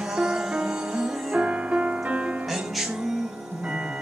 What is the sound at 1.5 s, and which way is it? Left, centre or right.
Music, right.